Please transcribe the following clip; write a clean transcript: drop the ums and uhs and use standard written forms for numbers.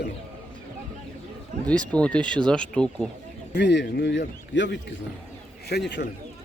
2,5 тисячі за штуку. Дві, ну я відки знаю. Ще нічого не.